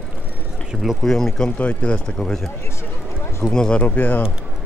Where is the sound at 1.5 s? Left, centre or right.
Left.